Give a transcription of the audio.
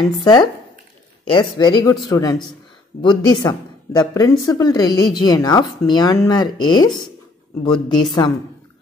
Answer? Yes, very good students. Buddhism. The principal religion of Myanmar is Buddhism.